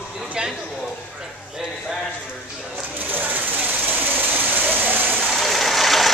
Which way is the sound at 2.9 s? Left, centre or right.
Right.